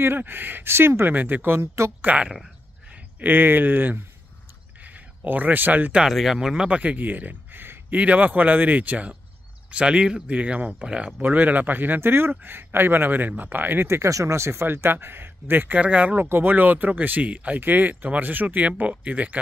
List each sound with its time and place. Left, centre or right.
0.0 s speech: right
0.7 s speech: right
1.1 s speech: right
6.0 s speech: centre
6.7 s speech: right
7.9 s speech: right
11.1 s speech: right
13.8 s speech: right
14.7 s speech: right
15.7 s speech: right
16.2 s speech: right
17.2 s speech: right
17.6 s speech: right